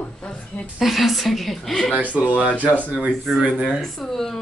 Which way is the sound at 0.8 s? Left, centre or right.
Centre.